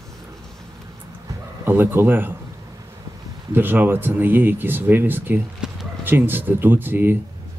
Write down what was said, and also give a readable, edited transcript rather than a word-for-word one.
Але, колего, держава – це не є якісь вивіски чи інституції.